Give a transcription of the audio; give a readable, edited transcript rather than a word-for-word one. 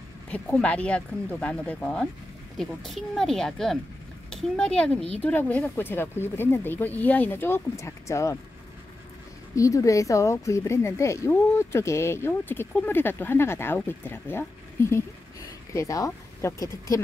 백호 마리아 금도 15,000원. 그리고 킹마리아 금 2두라고 해갖고 제가 구입을 했는데, 이거 이 아이는 조금 작죠. 2두로 해서 구입을 했는데 요쪽에 꽃무리가 또 하나가 나오고 있더라고요. 그래서 이렇게 득템.